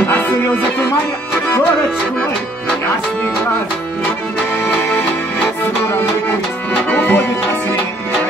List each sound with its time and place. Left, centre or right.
4.6 s music: left
7.0 s music: left